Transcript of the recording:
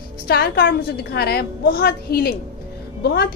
Star card मुझे दिखा रहा है बहुत हीलिंग, बहुत।